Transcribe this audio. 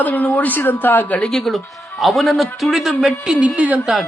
ಓಡಿಸಿದಂತಹ ಗಳಿಗೆಗಳು, ಅವನನ್ನು ತುಳಿದು ಮೆಟ್ಟಿ ನಿಲ್ಲಿದಂತಹ.